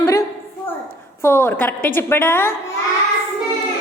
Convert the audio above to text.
Number 4. కరెక్టే చెప్పాడా?